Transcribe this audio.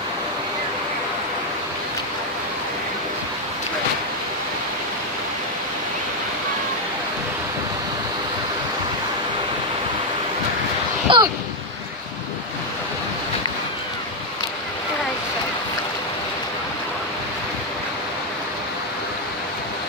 Oh!